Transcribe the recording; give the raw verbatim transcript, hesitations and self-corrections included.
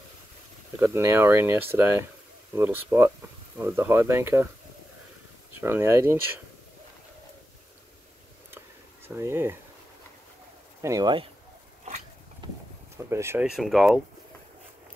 I got an hour in yesterday, a little spot with the high banker. Just run the eight inch. So yeah. Anyway, I better show you some gold.